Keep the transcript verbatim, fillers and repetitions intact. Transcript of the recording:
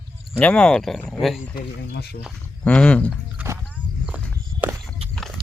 જમાવટ વાળું ભાઈ. Vegetarian mushroom. હમ.